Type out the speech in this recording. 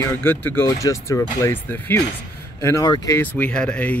You're good to go just to replace the fuse. In our case, we had a